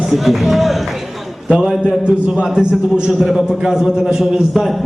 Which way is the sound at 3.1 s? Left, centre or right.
Centre.